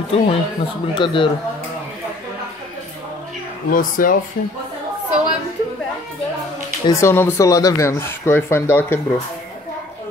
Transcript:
Muito ruim nessa brincadeira. Low selfie. O celular é muito perto, né? Esse é o novo celular da Vênus, que o iPhone dela quebrou.